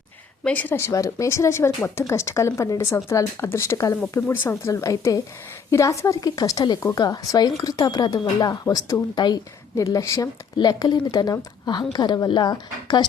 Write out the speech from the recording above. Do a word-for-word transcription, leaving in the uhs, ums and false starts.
మేషరాశి వారు. మేషరాశి వారికి మొత్తం కష్టకాలం పన్నెండు సంవత్సరాలు, అదృష్టకాలం ముప్పై మూడు సంవత్సరాలు. అయితే ఈ రాశి వారికి కష్టాలు ఎక్కువగా స్వయంకృతాపరాధం వల్ల వస్తూ ఉంటాయి. నిర్లక్ష్యం, లెక్కలేనితనం, అహంకారం వల్ల కష్ట.